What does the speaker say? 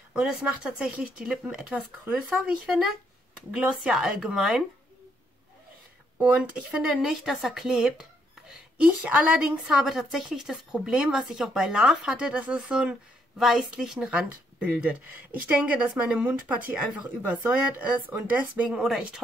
Und es macht tatsächlich die Lippen etwas größer, wie ich finde. Gloss ja allgemein. Und ich finde nicht, dass er klebt. Ich allerdings habe tatsächlich das Problem, was ich auch bei Love hatte, dass es so einen weißlichen Rand bildet. Ich denke, dass meine Mundpartie einfach übersäuert ist und deswegen, oder ich